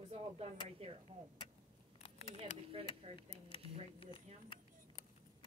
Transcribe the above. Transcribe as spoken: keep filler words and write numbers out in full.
Was all done right there at home. He had the credit card thing right with him.